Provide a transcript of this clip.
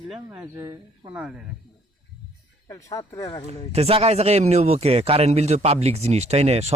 দিলাম, এসে 15 রাখলো, তাহলে 7 রাখলো। তো জায়গায় জায়গায় এমনি হবো কে? কারেন্ট বিল তো পাবলিক জিনিস, তাই না?